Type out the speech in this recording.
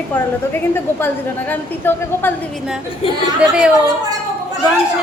পড়ালো তোকে, কিন্তু গোপাল দিল না, কারণ তুই তো ওকে গোপাল দিবি না, দেবে ও। বংশের।